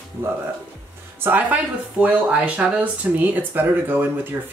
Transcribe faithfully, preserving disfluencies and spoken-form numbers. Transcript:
Love it. So I find with foil eyeshadows, to me, it's better to go in with your